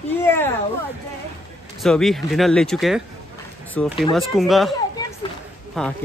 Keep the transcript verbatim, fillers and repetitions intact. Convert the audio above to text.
सो अभी डिनर ले चुके हैं। सो फेमस कुंगा, हाँ।